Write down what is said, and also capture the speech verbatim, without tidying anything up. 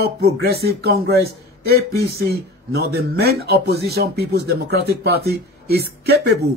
Progressive Congress A P C nor the main opposition People's Democratic Party is capable.